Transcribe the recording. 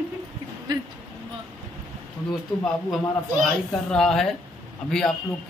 तो दोस्तों बाबू हमारा पढ़ाई कर रहा है। अभी आप लोग।